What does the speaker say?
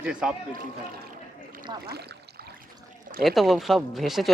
এ তো সব ভেসে।